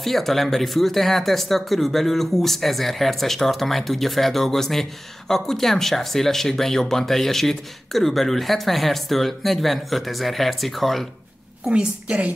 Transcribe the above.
Fiatal emberi fül tehát ezt a körülbelül 20 000 herces tartományt tudja feldolgozni. A kutyám sávszélességben jobban teljesít, körülbelül 70 Hz-től 45 000 Hz-ig hall. Kumisz, gyere ide!